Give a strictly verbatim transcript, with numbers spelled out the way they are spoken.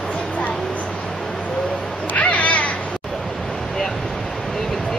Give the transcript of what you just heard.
Ja.